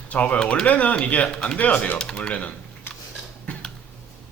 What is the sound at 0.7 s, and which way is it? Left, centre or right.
Speech, left.